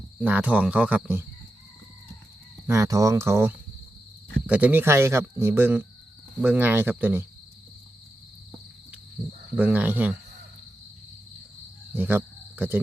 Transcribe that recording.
หน้าท้องเขาครับนี่ หน้าท้องเขา ก็จะมีไข่ครับ นี่เบิ่งง่ายครับตัวนี้ เบิ่งง่ายแฮง นี่ครับ ก็จะ